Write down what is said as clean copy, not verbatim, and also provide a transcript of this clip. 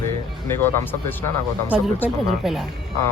నీకు థమ్స్అప్ తెచ్చినా, నాకు థమ్స్అప్. 10 రూపాయలు, 10 రూపాయలా?